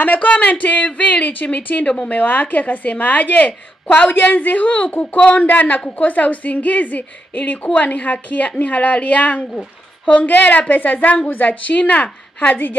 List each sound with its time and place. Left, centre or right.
0.0 s a woman's voice: left
4.1 s a woman's voice: left
5.5 s a woman's voice: left
12.4 s a woman's voice: left